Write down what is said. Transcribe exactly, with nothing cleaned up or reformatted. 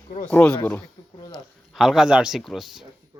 Kroos গরু। একটু ক্রোজ আছে। হালকা জার্সি ক্রোস।